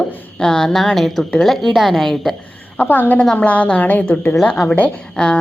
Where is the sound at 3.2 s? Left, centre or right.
Centre.